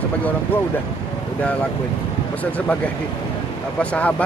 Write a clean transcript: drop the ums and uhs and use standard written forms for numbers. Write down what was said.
Sebagai orang tua udah lakuin. Pesan sebagai sahabat.